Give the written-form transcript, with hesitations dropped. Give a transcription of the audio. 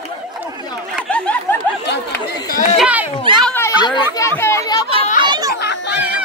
Ya, ya, ya, que venía para.